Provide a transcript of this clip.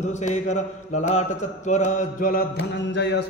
शेखर ललाट चत्वर ज्वल धनंजय।